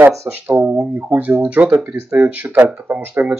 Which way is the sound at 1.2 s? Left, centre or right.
Right.